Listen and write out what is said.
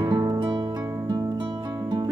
(no speech)